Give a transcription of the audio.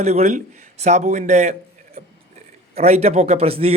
സാബുവിന്റെ റൈറ്റപ്പൊക്കെ.